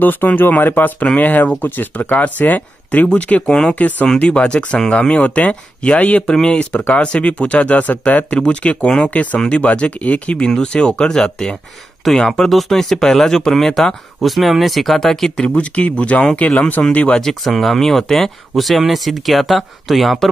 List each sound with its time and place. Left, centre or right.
0.0 s speech: left; by 15.4 s centre
15.4 s speech: left
17.1 s speech: centre